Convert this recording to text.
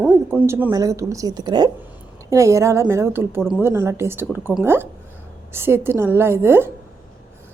இது கொஞ்சமாக மிளகுத்தூள் சேர்த்துக்கிறேன். ஏன்னா இறால மிளகுத்தூள் போடும்போது நல்லா டேஸ்ட்டு கொடுக்குங்க. சேர்த்து நல்லா இது.